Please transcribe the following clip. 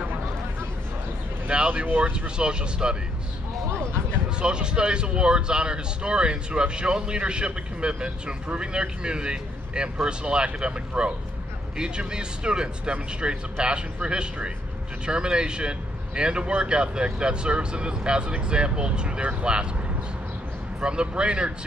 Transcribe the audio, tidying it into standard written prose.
Now the awards for social studies. The Social Studies Awards honor historians who have shown leadership and commitment to improving their community and personal academic growth. Each of these students demonstrates a passion for history, determination, and a work ethic that serves as an example to their classmates. From the Brainerd